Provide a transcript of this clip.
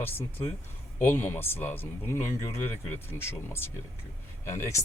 Sarsıntı olmaması lazım. Bunun öngörülerek üretilmiş olması gerekiyor. Yani.